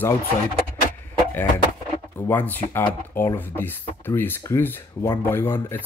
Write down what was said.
Outside, and once you add all of these three screws one by one, it's